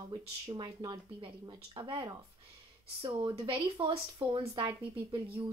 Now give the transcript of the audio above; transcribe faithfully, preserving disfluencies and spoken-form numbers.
which you might not be very much aware of. So the very first phones that we people use.